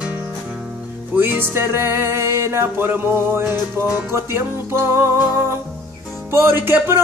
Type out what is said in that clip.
Fuiste reina por muy poco tiempo, porque.